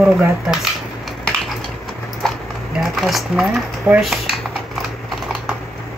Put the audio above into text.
Puro gatas. Gatas na fresh.